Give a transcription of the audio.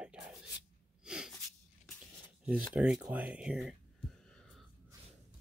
Guys. It is very quiet here.